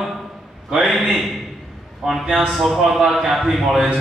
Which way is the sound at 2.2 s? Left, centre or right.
Centre.